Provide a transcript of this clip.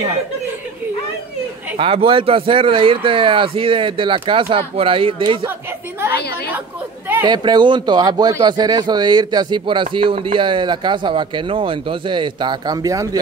¿Has vuelto a hacer de irte así de la casa por ahí? Porque si no la conozco usted. Te pregunto, ¿has vuelto a hacer eso de irte así por así un día de la casa? ¿Va que no? Entonces está cambiando.